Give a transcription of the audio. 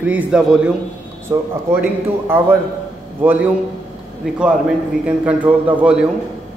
Increase the volume. So according to our volume requirement, we can control the volume.